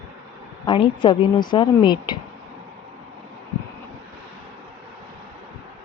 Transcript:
आणि चवीनुसार मीठ.